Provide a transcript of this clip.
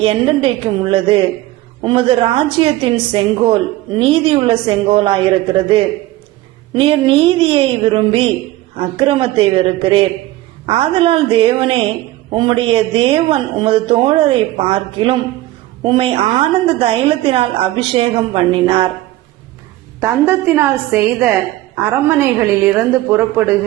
என்றென்றைக்கும் உள்ளது. உமது ராஜ்யத்தின் செங்கோல் நீதியுள்ள செங்கோலாயிருக்கிறது. நீர் நீதியை விரும்பி அக்கிரமத்தை வெறுக்கிறீர். ஆதலால் தேவனே, உம்முடைய தேவன் உமது தோழரை பார்க்கிலும் உம்மை ஆனந்த தைலத்தினால் அபிஷேகம் பண்ணினார். தந்தத்தினால் செய்த அரமனைகளில் இருந்து புறப்படுகிற.